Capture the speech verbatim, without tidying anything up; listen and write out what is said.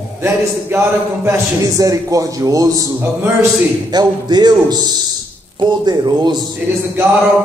That is the God of compassion, misericordioso. Of mercy. É o Deus poderoso. It is the God.